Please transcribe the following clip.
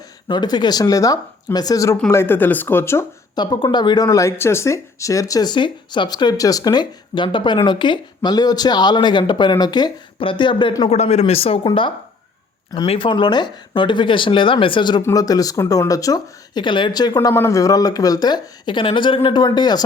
Notification లేదా message రూపంలో అయితే తెలుసుకోవచ్చు. తప్పకుండా వీడియోను లైక్ చేసి, షేర్ చేసి, సబ్స్క్రైబ్ చేసుకుని గంట పైన నొక్కి, మళ్ళీ వచ్చే ఆల్ అనే గంట పైన నొక్కి ప్రతి అప్డేట్ను కూడా మీరు మిస్ అవ్వకుండా మీ ఫోన్లోనే నోటిఫికేషన్ లేదా మెసేజ్ రూపంలో తెలుసుకుంటూ ఉండొచ్చు. ఇక లేట్ చేయకుండా మనం వివరాల్లోకి వెళ్తే, ఇక నిన్న జరిగినటువంటి